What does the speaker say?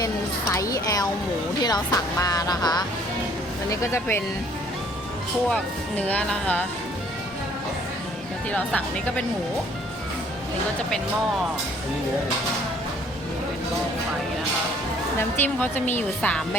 เป็นไซส์ L หมูที่เราสั่งมานะคะ อันนี้ก็จะเป็น พวกเนื้อนะคะ ก็ที่เราสั่งนี่ก็เป็นหมู นี่ก็จะเป็นหม้อ อันนี้เนื้อเลย เป็นหม้อไฟนะคะ น้ำจิ้มเขาจะมีอยู่ 3 แบบ